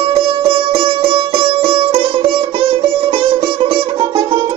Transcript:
(no speech)